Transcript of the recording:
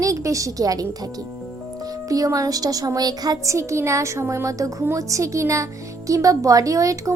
বেশি কেয়ারিং থাকি। প্রিয় মানুষটা সময়ে খাচ্ছে কি না, সময় মতো ঘুমোচ্ছে কি না, কিংবা বডি ওয়েট।